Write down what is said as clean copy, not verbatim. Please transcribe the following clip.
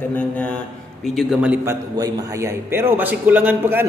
Kanang di jud ka malipat ug way mahayay. Pero basig kulangan pa ka.